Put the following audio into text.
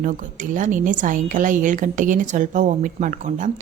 ಗೊತ್ತಿಲ್ಲ. ನಿನ್ನೆ ಸಾಯಂಕಾಲ 7 ಗಂಟೆಗೇ ಸ್ವಲ್ಪ ವಾಮಿಟ್ ಮಾಡ್ಕೊಂಡ.